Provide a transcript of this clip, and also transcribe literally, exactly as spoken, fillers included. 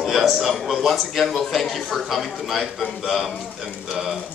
Yes, um, well, once again, well, thank you for coming tonight and, um, and uh,